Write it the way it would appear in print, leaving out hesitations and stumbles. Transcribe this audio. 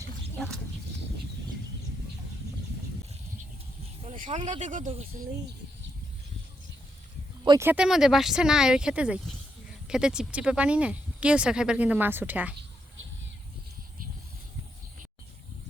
মানে সাংঘাতিক কত করছিল। ওই ক্ষেতের মধ্যে বাসছে না, ওই খেতে যাই, খেতে চিপচিপে পানি নে কেউ খাইবার কিন্তু মাছ উঠে আয়।